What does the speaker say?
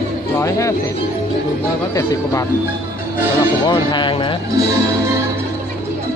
150 รวมแล้วก็70กว่าบาท สำหรับผมว่ามันแพงนะ